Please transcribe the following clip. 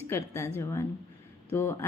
કરતા જવાનું. તો.